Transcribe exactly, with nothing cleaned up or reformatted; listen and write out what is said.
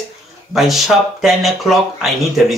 By sharp ten o'clock, I need the